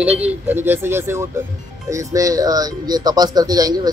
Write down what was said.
मिलेगी, यानी जैसे जैसे वो इसमें ये तपास करते जाएंगे।